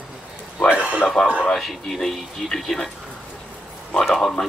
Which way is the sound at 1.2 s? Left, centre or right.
Centre.